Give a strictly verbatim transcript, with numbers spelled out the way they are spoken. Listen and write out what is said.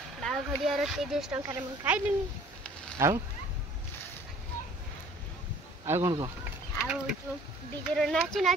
ବାହାଘରିଆର ତିରିଶ ଟଙ୍କାରେ ମୁଁ ଖାଇଲିନି। ଆଉ ଆଉ କ'ଣ କହ? ଆଉ ଯୋଉ ଡିଜେରେ ନାଚି।